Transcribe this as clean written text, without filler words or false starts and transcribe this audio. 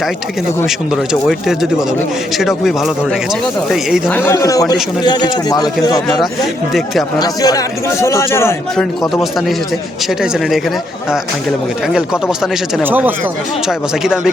টাইটটা কিন্তু খুবই সুন্দর হয়েছে। ওয়েটের যদি কথা বলি, সেটাও খুবই ভালো ধরে রেখেছে। তাই এই ধরনের কন্ডিশনের কিছু মাল কিন্তু আপনারা দেখতে আপনারা পারবেন। তো চলুন ফ্রেন্ড, কত বস্তা নিয়ে এসেছে সেটাই জানেন এখানে আঙ্কেলের মুখে। আঙ্কেল, কত বস্তা নিয়ে এসেছেন? 6 বস্তা। 6 বস্তা। কি দাম?